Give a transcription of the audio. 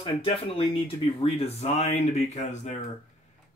And definitely need to be redesigned because they're